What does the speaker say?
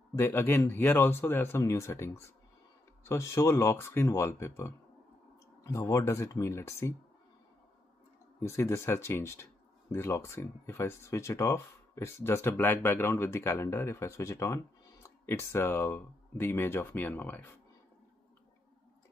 They again here also there are some new settings. So show lock screen wallpaper. Now what does it mean? Let's see. You see this has changed, this lock screen. If I switch it off, it's just a black background with the calendar. If I switch it on, it's the image of me and my wife.